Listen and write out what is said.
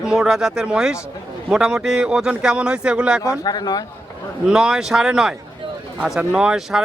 মোরা জাতের মহিষ। মোটামুটি ওজন কেমন হয়েছে এগুলো এখন? 9.5। 9, 9.5। আচ্ছা, 9।